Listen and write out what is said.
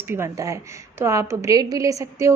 बनता है। तो आप ब्रेड भी ले सकते हो।